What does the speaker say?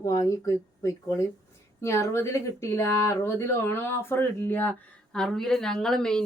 വാങ്ങി പോയിക്കോളി. ഇനി 60-ൽ കിട്ടിയില്ല, 60-ൽ ഓണം ഓഫർ ഇല്ല, 60-ൽ ഞങ്ങൾ മെയിൻ.